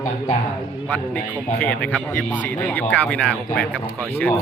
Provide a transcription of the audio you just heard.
ต่างๆ วัดนิคมเขตนะครับ 24ถึง29 มีนา68 ครับขอเชิญ